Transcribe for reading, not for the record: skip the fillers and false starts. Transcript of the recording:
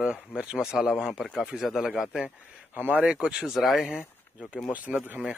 मिर्च मसाला वहाँ पर काफ़ी ज़्यादा लगाते हैं। हमारे कुछ ज़राए हैं जो कि मुस्तनद हमें।